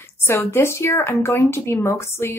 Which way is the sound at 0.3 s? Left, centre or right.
Left.